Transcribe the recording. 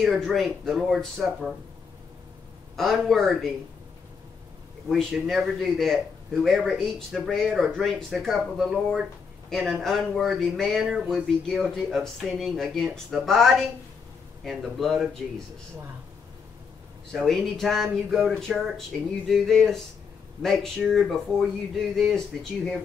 Or drink the Lord's Supper unworthy. We should never do that. Whoever eats the bread or drinks the cup of the Lord in an unworthy manner would be guilty of sinning against the body and the blood of Jesus. Wow. So anytime you go to church and you do this, make sure before you do this that you have